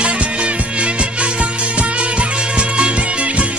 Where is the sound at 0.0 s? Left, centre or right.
Right.